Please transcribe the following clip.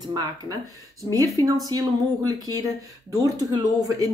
Te maken. Hè. Dus meer financiële mogelijkheden door te geloven in.